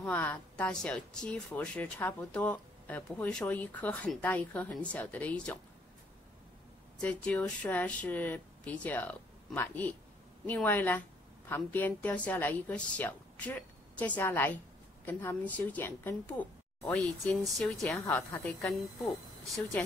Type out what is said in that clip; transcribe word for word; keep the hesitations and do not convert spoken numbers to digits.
话，大小几乎是差不多，呃，不会说一颗很大一颗很小的那一种，这就算是比较满意。另外呢，旁边掉下来一个小枝，接下来跟他们修剪根部。我已经修剪好它的根部，修剪。